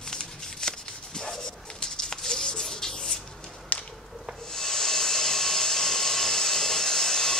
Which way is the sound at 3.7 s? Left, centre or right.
Left.